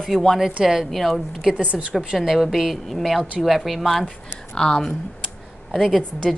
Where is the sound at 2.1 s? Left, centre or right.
Centre.